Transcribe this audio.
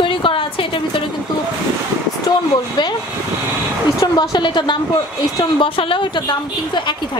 তৈরি করা আছে, এটার ভিতরে কিন্তু স্টোন বসবে। স্টোন বসালে এটার দাম, স্টোন বসালেও এটার দাম কিন্তু একই থাকবে।